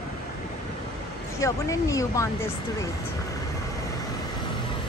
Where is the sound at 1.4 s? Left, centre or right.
Centre.